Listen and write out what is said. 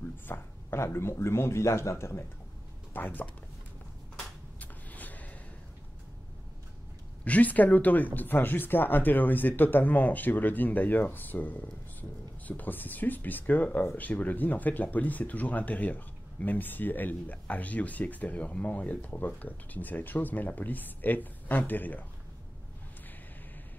Enfin, voilà, le monde village d'Internet, par exemple. Jusqu'à intérioriser totalement chez Volodine d'ailleurs ce processus, puisque chez Volodine, en fait, la police est toujours intérieure, même si elle agit aussi extérieurement et elle provoque toute une série de choses, mais la police est intérieure.